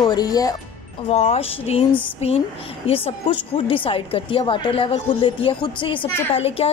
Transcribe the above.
हो रही है। Wash, rinse, spin, ये सब कुछ खुद डिसाइड करती है, वाटर लेवल खुद लेती है खुद से। ये सबसे पहले क्या